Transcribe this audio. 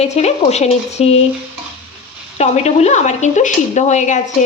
ছেড়ে কষে নিচ্ছি। টমেটোগুলো আমার কিন্তু সিদ্ধ হয়ে গেছে।